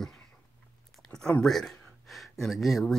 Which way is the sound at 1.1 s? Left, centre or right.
Centre.